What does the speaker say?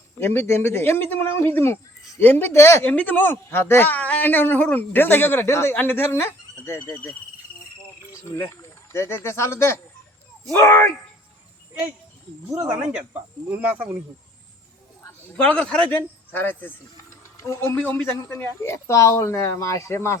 MB দে, MB দে। MB দিমু না MB দিমু? এমবি দে। এমবি দিমু। হ্যাঁ, দে। আনে হরুন ঢেল দেখে করে ঢেল দে আনে ধরুন না। দে দে দে। বিসমিল্লাহ। দে দে দে, চালু দে। ওই এই বুড়ো জানেন যা মূল মাছ আপনি বড় করে ছাড়াই দেন। ছাড়াইতেছি। অম্বি অম্বি জানেন তো নিয়া। এত আউল না মাসে মাছ।